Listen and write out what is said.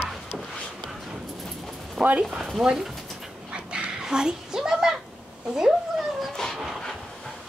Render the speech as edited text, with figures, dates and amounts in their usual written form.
終わり？終わり？終わり？ママ。